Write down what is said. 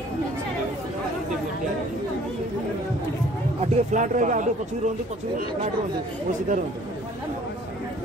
ଆଉ ଟିକେ ଫ୍ଲାଟ୍ ରହିବେ, ଆଉ ଟିକେ ପଛକୁ ରୁହନ୍ତୁ, ପଛକୁ ଫ୍ଲାଟ୍ ରୁହନ୍ତୁ, ମୋ ସିଧା ରୁହନ୍ତୁ।